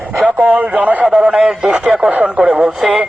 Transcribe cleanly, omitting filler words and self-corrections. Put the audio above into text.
সকল জনসাধারণের দৃষ্টি আকর্ষণ করে বলছি।